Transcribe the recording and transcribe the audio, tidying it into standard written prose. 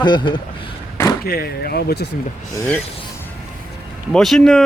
오케이, 아, 멋졌습니다. 네. 멋있는.